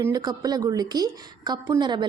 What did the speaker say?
2 కప్పుల గుళ్ళకి కప్పున్నర.